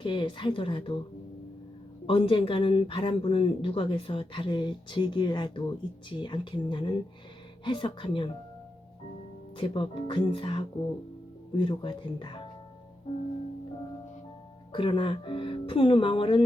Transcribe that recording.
살더라도 언젠가는 바람 부는 누각에서 달을 즐길 날도 있지 않겠느냐는 해석하면 제법 근사하고 위로가 된다. 그러나 풍루망월은